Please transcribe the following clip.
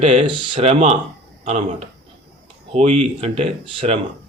అంటే శ్రమ అన్నమాట. హోయి అంటే శ్రమ.